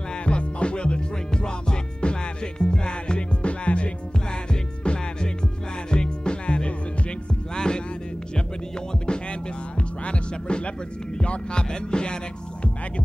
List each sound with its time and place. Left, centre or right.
0.2 s music: left
9.0 s music: left